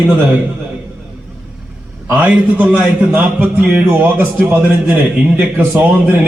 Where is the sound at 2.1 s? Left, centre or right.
Right.